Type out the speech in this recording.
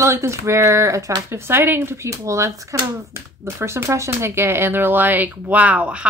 Like this rare, attractive sighting to people. That's kind of the first impression they get, and they're like, wow,